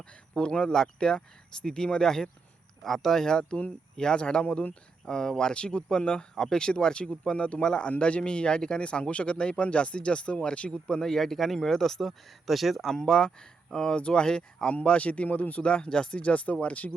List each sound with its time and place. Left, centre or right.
0.0 s speech: left
10.8 s speech: centre
12.9 s speech: centre
14.7 s speech: left
15.6 s speech: left
16.2 s speech: left